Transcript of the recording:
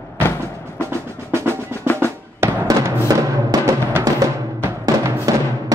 (no speech)